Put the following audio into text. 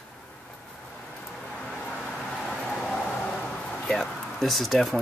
Yeah, this is definitely